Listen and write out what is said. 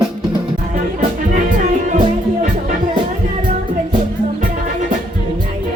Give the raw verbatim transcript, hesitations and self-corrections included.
แม้ใครมาแวะเที่ยวชมเพลินอารมณ์เป็นสุขสมใจ ยังไง